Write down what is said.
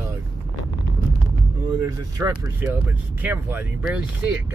Oh, there's this truck for sale, but it's camouflaged. You can barely see it.